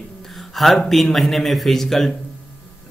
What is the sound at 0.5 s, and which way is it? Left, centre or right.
Speech, centre.